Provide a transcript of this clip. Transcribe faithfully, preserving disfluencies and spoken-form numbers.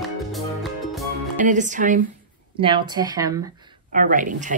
And it is time now to hem our riding tights.